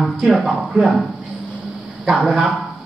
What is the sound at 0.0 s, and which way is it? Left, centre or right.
Speech, centre.